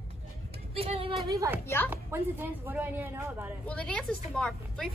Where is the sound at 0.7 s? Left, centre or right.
Centre.